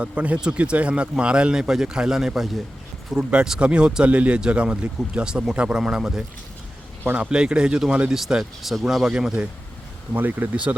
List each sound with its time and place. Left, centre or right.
0.0 s speech: right
10.2 s speech: right
10.5 s speech: right